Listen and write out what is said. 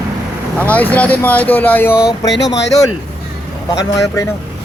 Ang ayos natin mga idol ay yung preno mga idol. Bakan mo nga yung preno.